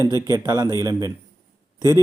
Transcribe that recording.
என்று கேட்டாள் அந்த இளம்பெண். தெரு.